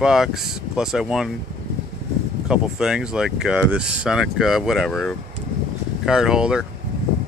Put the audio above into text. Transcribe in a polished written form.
Plus I won a couple things like this Seneca, whatever, card holder.